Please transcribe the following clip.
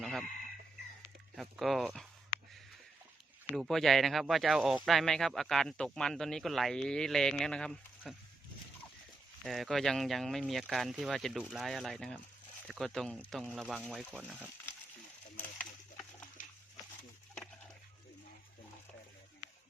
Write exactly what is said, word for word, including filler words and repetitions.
นะครับ ครับก็ ดูพ่อใหญ่นะครับ ว่าจะเอาออกได้ไหมครับ อาการตกมันตอนนี้ก็ไหลแรงแล้วนะครับ แต่ก็ยังยังไม่มีอาการที่ว่าจะดุร้ายอะไรนะครับ แต่ก็ต้องต้องระวังไว้ก่อนนะครับ